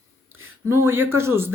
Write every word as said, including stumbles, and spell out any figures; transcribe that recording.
Ну, я кажу, з.